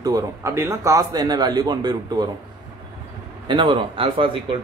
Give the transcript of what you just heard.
2 வரும். அப்படி இல்லைன்னா காஸ்ல என்ன வேல்யூக்கு 1 பை ரூட் 2 வரும்? என்ன வரும்? Alpha is equal.